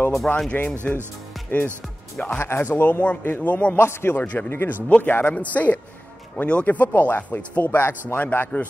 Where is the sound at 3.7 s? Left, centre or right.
Left.